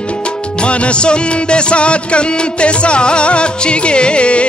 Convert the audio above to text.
ಮನಸೊಂದೆ ಸಾಕಂತೆ ಸಾಕ್ಷಿಗೆ.